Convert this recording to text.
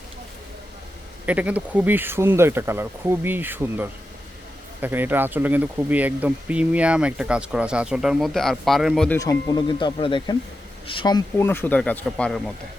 এটা কিন্তু খুবই সুন্দর একটা কালার, খুবই সুন্দর। দেখেন এটা আঁচলটা কিন্তু খুবই একদম প্রিমিয়াম একটা কাজ করা আছে আঁচলটার মধ্যে। আর পাড়ের মধ্যে সম্পূর্ণ কিন্তু আপনারা দেখেন সম্পূর্ণ সুতার কাজ করা পাড়ের মধ্যে।